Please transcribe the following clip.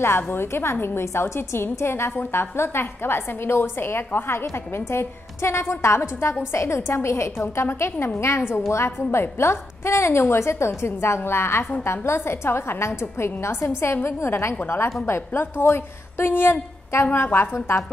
Là với cái màn hình 16:9 trên iPhone 8 Plus này, các bạn xem video sẽ có hai cái vạch ở bên trên. Trên iPhone 8 thì chúng ta cũng sẽ được trang bị hệ thống camera kép nằm ngang giống với iPhone 7 Plus. Thế nên là nhiều người sẽ tưởng chừng rằng là iPhone 8 Plus sẽ cho cái khả năng chụp hình nó xem với người đàn anh của nó là iPhone 7 Plus thôi. Tuy nhiên, camera của iPhone 8